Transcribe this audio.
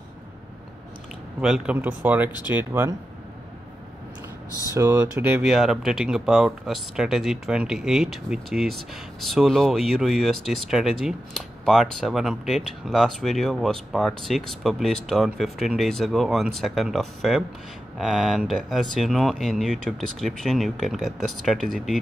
Welcome to Forex Trade 1. So today we are updating about a strategy 28, which is solo EURUSD strategy, part 7 update. Last video was part 6, published on 15 days ago on 2nd of Feb. And as you know, in YouTube description you can get the strategy